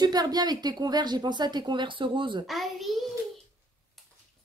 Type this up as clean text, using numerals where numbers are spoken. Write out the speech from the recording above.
Super bien avec tes Converse, j'ai pensé à tes Converse roses. Ah oui.